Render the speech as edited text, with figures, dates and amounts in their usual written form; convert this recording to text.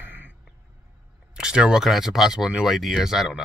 Still working on some possible new ideas. I don't know.